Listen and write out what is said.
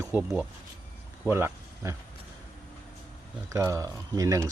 ขั้วบวก ขั้วหลักนะ แล้วก็มีหนึ่ง